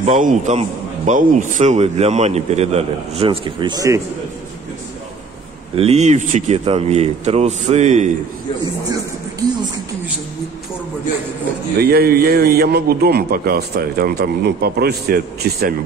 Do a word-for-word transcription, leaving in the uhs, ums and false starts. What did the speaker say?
Баул, там баул целый для Мани передали, женских вещей. Лифчики там ей, трусы. Пиздец, ты прикинь, с какими сейчас будет торбами. Да я, я, я могу дома пока оставить, она там, ну, попросит, я частями.